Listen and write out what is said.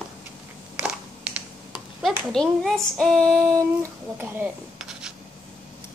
We're putting this in. Look at it.